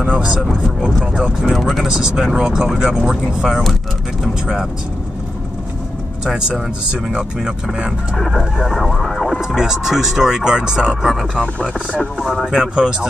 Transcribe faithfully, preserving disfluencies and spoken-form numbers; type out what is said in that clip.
Alpha seven for roll call Del Camino. We're going to suspend roll call. We do have a working fire with the victim trapped. Battalion seven is assuming El Camino command. It's going to be a two-story garden-style apartment complex. Command post.